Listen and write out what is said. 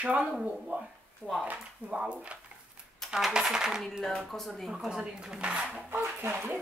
John Wow. Wow. Wow. Ah, questo è con il coso dentro. Qualcosa dentro. Ok.